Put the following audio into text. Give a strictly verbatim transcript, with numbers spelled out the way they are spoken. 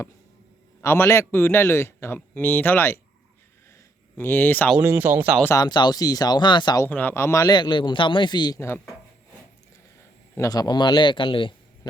เอามาแลกปืนได้เลยนะครับ มีเท่าไหร่ มีเสาหนึ่งสองเสาสามเสาสี่เสาห้าเสานะครับ เอามาแลกเลยผมทำให้ฟรีนะครับ นะครับ เอามาแลกกันเลย